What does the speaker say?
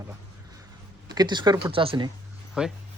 किती स्क्वेअर फूटचं असं नाही होय?